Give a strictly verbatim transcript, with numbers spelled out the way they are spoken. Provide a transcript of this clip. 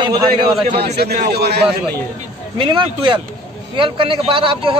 हो जाएगा उसके बाद यूट्यूब में कोई टेंशन नहीं है। Minimum twelve twelve करने के बाद आप जो है।